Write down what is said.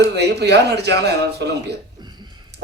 இப்போ யார் நடிச்சாங்கன்னா என்னால் சொல்ல முடியாது.